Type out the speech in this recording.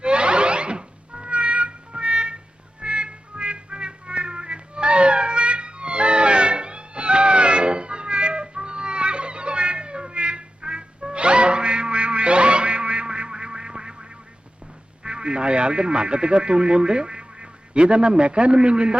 నా యాల్ది మగతగా తుంగుంది, ఏదన్నా మెకాన్ని మింగిందా?